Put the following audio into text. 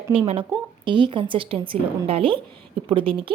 చట్నీ మనకు ఈ కన్సిస్టెన్సీలో ఉండాలి. ఇప్పుడు దీనికి